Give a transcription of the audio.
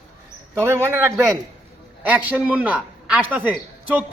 তবে মনে রাখবেন, অ্যাকশন মুন্না আসতেছে চোখ।